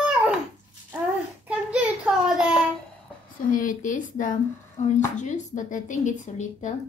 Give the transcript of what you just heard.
Kan du ta det? So here it is, the orange juice, but I think it's a little.